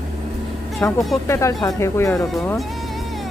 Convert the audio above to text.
전국 꽃 배달 다 되고요, 여러분.